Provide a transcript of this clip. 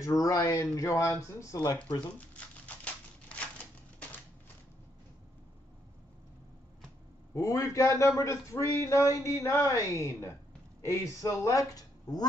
Ryan Johansson, Select Prizm. We've got number to 399, a select